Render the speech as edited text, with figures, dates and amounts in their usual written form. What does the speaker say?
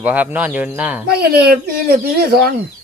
บ่ครับนอนอยู่หน้า ไม่นี่ปีนี้ปีที่สอง